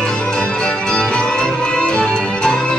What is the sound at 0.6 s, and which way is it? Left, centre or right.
Music, centre.